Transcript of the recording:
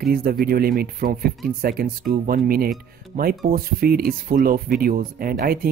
Increase the video limit from 15 seconds to 1 minute. My post feed is full of videos and I think